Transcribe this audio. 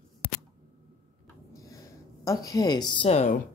Okay, so